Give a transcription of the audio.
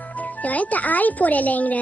Jag är inte arg på dig längre.